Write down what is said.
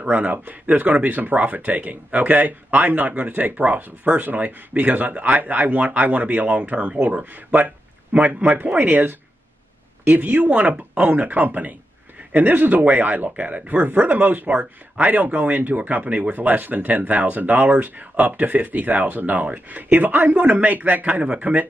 Run up, there's going to be some profit taking, okay? I'm not going to take profits personally because I want to be a long-term holder. But my point is, if you want to own a company, and this is the way I look at it, for the most part, I don't go into a company with less than $10,000 up to $50,000. If I'm going to make that kind of a commitment,